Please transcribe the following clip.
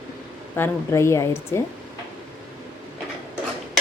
பாருங்கள், ட்ரை ஆயிடுச்சு.